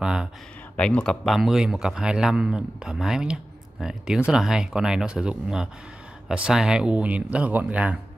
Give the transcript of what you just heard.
Là đánh một cặp 30, một cặp 25 thoải mái nhé. Đấy, tiếng rất là hay. Con này nó sử dụng size 2U nhìn rất là gọn gàng.